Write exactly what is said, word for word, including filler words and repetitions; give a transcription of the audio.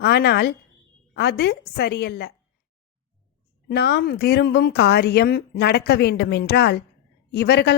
ஆனால் அது சரியல்ல. நாம் விரும்பும் காரியம் நடக்க வேண்டுமென்றால் இவர்கள்.